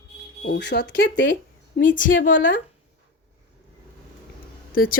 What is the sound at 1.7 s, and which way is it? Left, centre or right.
Speech, left.